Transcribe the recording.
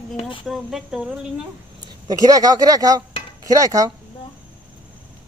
তো খিরাই খাও, খিরাই খাও, খিরাই খাও।